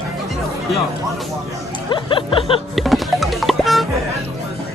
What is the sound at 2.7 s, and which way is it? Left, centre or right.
Music, centre.